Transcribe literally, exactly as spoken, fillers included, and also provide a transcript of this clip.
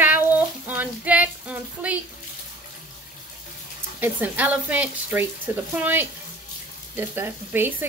Towel on deck, on fleek. It's an elephant, straight to the point. Just a basic.